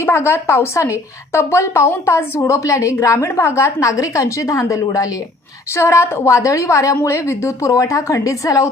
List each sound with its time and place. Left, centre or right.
0.0 s a woman's voice: left